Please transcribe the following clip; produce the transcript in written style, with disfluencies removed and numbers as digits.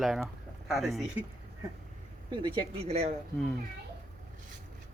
ไรเนาะ ทาแต่สี เพิ่งไปเช็คปีที่แล้ว อืม